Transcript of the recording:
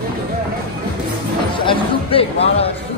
That's too big, Rana. That's too